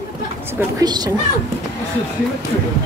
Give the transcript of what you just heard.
It's a good question.